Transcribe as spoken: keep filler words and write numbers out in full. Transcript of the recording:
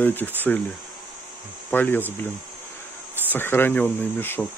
Этих целей. Полез, блин, в сохраненный мешок.